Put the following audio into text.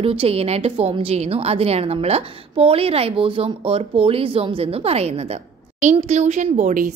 ഒരു ചെയിനായിട്ട് ഫോം ചെയ്യുന്നു. അതിനെയാണ് നമ്മൾ പോളിറൈബോസോം ഓർ പോളിസോംസ് എന്ന് പറയുന്നത്. Inclusion bodies.